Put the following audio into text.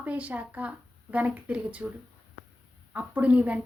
ఆపేశాక వెనక్కి తిరిగి చూడు. అప్పుడు నీ వెంట.